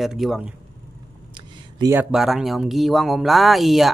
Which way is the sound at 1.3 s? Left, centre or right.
Centre.